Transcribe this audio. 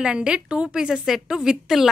అండి. 2 pieces set with.